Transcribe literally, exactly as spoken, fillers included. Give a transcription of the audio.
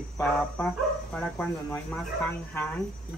Papa, para cuando no hay más han han.